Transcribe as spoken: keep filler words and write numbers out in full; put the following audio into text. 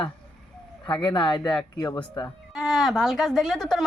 থাকে না, এই দেখ কি অবস্থা। হ্যাঁ, ভাল কাজ দেখলে তো তোর।